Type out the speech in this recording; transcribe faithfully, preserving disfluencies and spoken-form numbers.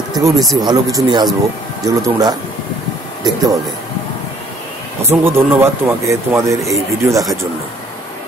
থেকেও বেশি ভালো কিছু নিয়ে আসবো, যেগুলো তোমরা দেখতে পাবে। অসংখ্য ধন্যবাদ তোমাকে তোমাদের এই ভিডিও দেখার জন্য।